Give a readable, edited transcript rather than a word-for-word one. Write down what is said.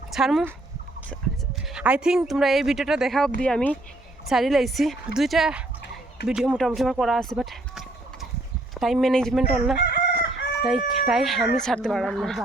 ছাড়মু। I think তোমরা এই ভিডিওটা দেখা অবধি আমি ছাড়ি লাইছি। দুইটা ভিডিও মোটামুটি আমার করা আছে, but time management on না, তাই আমি ছাড়তে পারলাম না।